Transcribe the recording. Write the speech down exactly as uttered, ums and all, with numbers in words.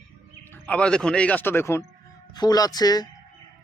আবার দেখুন এই গাছটা দেখুন, ফুল আছে।